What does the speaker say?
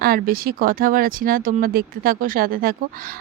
আর বেশি কথা বাড়াচ্ছি না, তোমরা দেখতে থাকো, সাথে থাকো।